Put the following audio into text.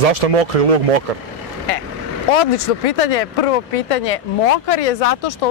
Zašto je mokri lug mokar? Odlično pitanje. Prvo pitanje, mokar je zato što